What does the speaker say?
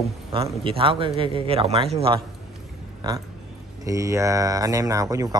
Đó, mình chỉ tháo cái đầu máy xuống thôi. Đó. Thì anh em nào có nhu cầu.